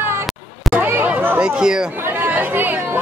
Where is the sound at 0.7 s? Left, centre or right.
Right.